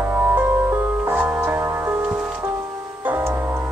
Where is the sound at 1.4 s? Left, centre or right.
Right.